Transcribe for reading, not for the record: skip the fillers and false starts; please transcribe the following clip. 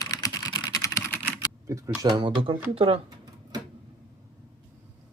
Підключаємо до комп'ютера.